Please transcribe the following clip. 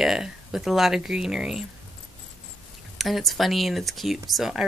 With a lot of greenery. And it's funny and it's cute, so I